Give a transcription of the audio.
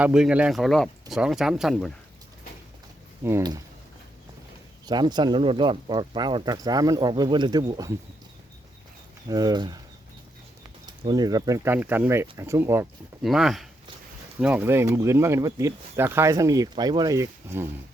บืนกันแรงเขารอบสองสามชั้นบุญ สามชั้นแล้วรวดรอดออกปลาออกจากสามันออกไปเบิดเลยทึบุ เออ ตัวนี้ก็เป็นการกันไว้ซุ่มออกมานอกเลยมันบืนมากันว่าติดตาคายทั้งนี้อีกไปบ่ได้อีก